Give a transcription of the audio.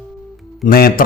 നേത്ര.